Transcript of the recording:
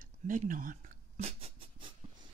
Mignon.